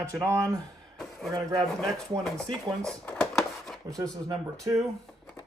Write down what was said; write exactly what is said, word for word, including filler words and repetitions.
It on. We're gonna grab the next one in sequence, which this is number two.